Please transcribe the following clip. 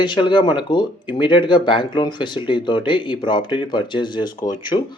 రెసిడెన్షియల్గా మనకు ఇమీడియట్గా bank loan facility తోటి ఈ ప్రాపర్టీని పర్చేస్ చేసుకోవచ్చు.